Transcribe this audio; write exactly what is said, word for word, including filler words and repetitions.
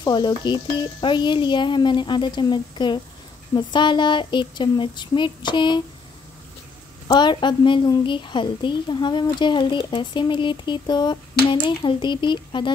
Follow की थी। और ये लिया है मैंने आधा चम्मच गरम मसाला, एक चम्मच मिर्चें और अब मैं लूँगी हल्दी। यहाँ पे मुझे हल्दी ऐसे मिली थी तो मैंने हल्दी भी आधा।